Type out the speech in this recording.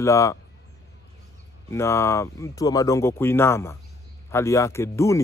Na mtu wa madongo kuinama, hali yake duni.